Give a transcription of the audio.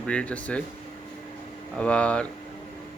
Bridge আছে। আবার।